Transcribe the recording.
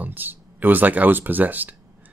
It was like I was possessed.